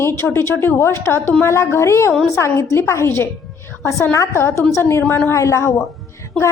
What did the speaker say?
छोटी छोटी गोष्ट तुम्हाला घरी येऊन सांगितली पाहिजे, असं नातं तुमचं निर्माण व्हायला हवं.